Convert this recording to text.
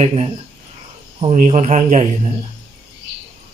กนะ ห้องนี้ค่อนข้างใหญ่นะ